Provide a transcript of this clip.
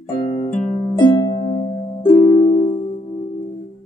(no speech)